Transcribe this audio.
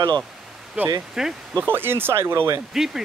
Look. See? See? Look how inside would have went. Deep.